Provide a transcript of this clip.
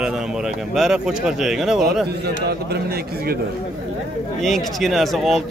Bor ekan. Bari qo'chqorcha ekan, bular. 600dan tortib 1 200 ga to'g'ri. Eng kichkinasi.